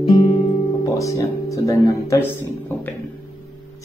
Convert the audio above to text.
Tapos, yan. Sundan ng third string, open.